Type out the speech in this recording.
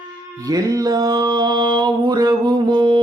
எல்லா உறவுமோ.